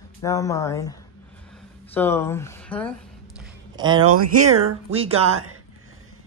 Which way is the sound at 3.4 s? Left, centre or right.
Centre.